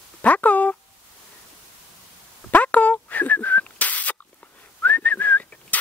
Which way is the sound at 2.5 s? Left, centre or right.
Left.